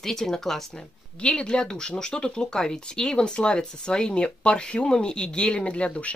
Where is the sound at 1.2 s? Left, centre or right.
Left.